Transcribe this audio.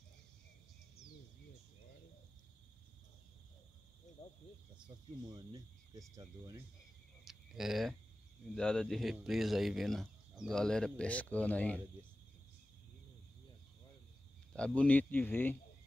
Tá só filmando, né? Os pescadores, né? É, cuidado de represa aí, vendo a galera pescando aí. Tá bonito de ver, hein?